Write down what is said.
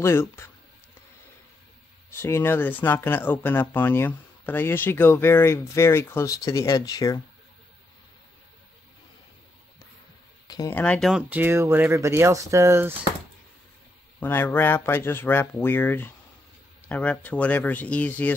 Loop, so you know that it's not going to open up on you. But I usually go very, very close to the edge here. Okay, and I don't do what everybody else does. When I wrap, I just wrap weird. I wrap to whatever's easiest.